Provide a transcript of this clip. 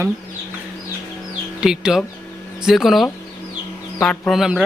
TikTok, যে কোনো প্ল্যাটফর্মে আমরা।